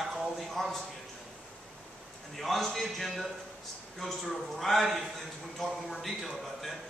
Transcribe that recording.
I call the honesty agenda. And the honesty agenda goes through a variety of things. We can talk more in detail about that.